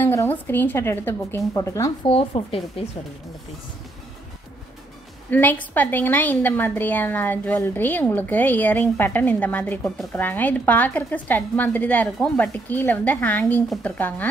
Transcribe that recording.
வேணுங்கிறவங்க ஸ்க்ரீன்ஷாட் எடுத்து புக்கிங் போட்டுக்கலாம். 450 ருபீஸ் வருது இந்த பீஸ். நெக்ஸ்ட் பார்த்தீங்கன்னா இந்த மாதிரியான ஜுவல்லரி உங்களுக்கு இயரிங் பேட்டர்ன் இந்த மாதிரி கொடுத்துருக்குறாங்க. இது பார்க்குறக்கு ஸ்டட் மாதிரி தான் இருக்கும். பட் கீழே வந்து ஹேங்கிங் கொடுத்துருக்காங்க.